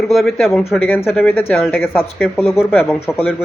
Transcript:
উত্তরগুলো পেতে এবং সঠিক অ্যান্সারটা পেতে চ্যানেলটাকে সাবস্ক্রাইব, ফলো করবে এবং সকলের।